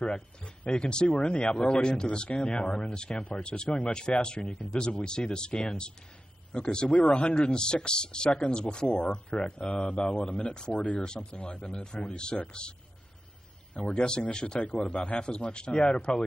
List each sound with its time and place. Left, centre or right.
0.0 s speech: left
11.1 s speech: centre
13.8 s speech: left